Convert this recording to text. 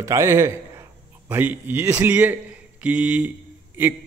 बताए है भाई, इसलिए कि एक।